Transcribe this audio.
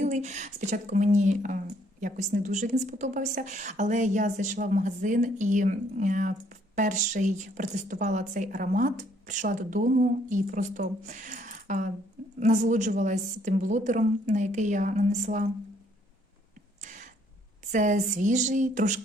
Спочатку мені якось не дуже він сподобався, але я зайшла в магазин і перший протестувала цей аромат, прийшла додому і просто насолоджувалась тим блотером, на який я нанесла. Це свіжий, трошки.